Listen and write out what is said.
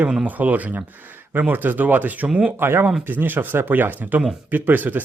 Охолодженням. Ви можете здивуватись чому, а я вам пізніше все поясню. Тому підписуйтесь.